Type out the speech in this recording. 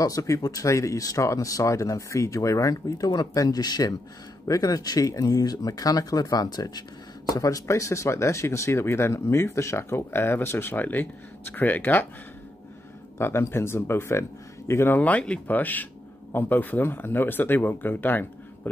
Lots of people say that you start on the side and then feed your way around. Well, you don't want to bend your shim. We're going to cheat and use mechanical advantage. So if I just place this like this, you can see that we then move the shackle ever so slightly to create a gap. That then pins them both in. You're going to lightly push on both of them and notice that they won't go down.